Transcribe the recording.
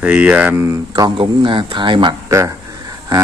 Thì con cũng thay mặt.